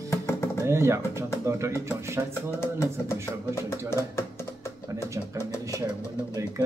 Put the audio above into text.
Đấy, dạo trong đầu cho ít trong sách lên sự từ sở với sở cho đây. Và nên chẳng cần đi sợ muốn lúc đấy.